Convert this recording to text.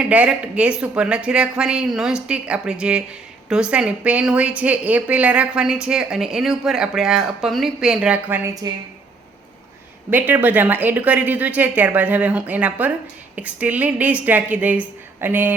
Direct gas ઉપર નથી રાખવાની. નોનસ્ટિક આપણી જે ઢોસાની પેન હોય છે એ પહેલાં રાખવાની છે અને એની ઉપર આપણે આ અપમની પેન રાખવાની છે. બેટર બધામાં એડ કરી દીધું છે. ત્યારબાદ હવે હું એના પર એક સ્ટીલની ડીશ ઢાંકી દઈશ અને